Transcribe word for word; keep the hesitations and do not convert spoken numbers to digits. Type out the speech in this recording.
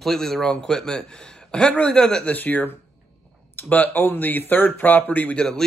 Completely the wrong equipment. I hadn't really done that this year, but on the third property, we did a